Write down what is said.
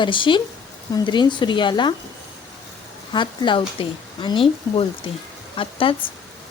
करशील? उंदरीण सूर्याला हात लावते आणि बोलते, आत्ताच.